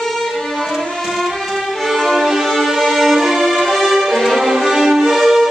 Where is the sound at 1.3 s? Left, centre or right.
Centre.